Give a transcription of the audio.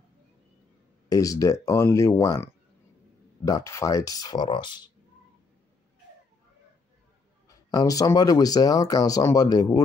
is the only one that fights for us. And somebody will say, how can somebody who